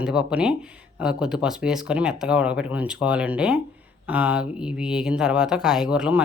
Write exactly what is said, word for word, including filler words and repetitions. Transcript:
కందిపప్పుని కొద్ది పసుపు వేసుకొని మెత్తగా ఉడకబెట్టుకుని ఉంచుకోవాలండి. ఇవి వేగిన తర్వాత కాయగూరలు.